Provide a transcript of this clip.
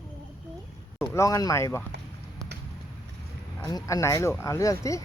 ลองอันใหม่บ่ อันไหนลูกเอาเลือกสิ